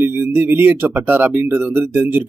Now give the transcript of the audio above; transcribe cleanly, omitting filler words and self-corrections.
இருந்து வெளியேற்றப்பட்டார் அப்படின்றது வந்துட்டு தெரிஞ்சிருக்கு.